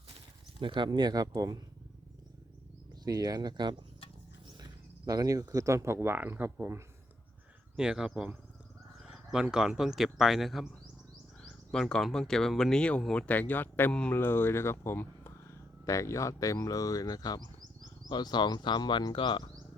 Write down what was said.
นะครับ เนี่ยครับผม เสียนะครับ แล้วก็นี่ก็คือต้นผักหวานครับผม เนี่ยครับผม วันก่อนเพิ่งเก็บไปนะครับ วันก่อนเพิ่งเก็บไปวันนี้โอ้โหแตกยอดเต็มเลยนะครับผม แตกยอดเต็มเลยนะครับ ก็2-3 วันก็